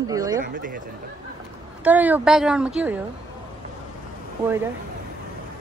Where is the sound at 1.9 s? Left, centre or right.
Centre.